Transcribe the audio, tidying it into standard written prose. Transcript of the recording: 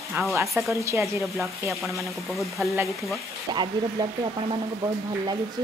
ଆଉ ଆଶା କରୁଛି ଆଜିର ବ୍ଲଗ୍ଟି ଆପଣମାନଙ୍କୁ ବହୁତ ଭଲ ଲାଗିଥିବ। ଆଜିର ବ୍ଲଗ୍ଟି ଆପଣମାନଙ୍କୁ ବହୁତ ଭଲ ଲାଗିଛି।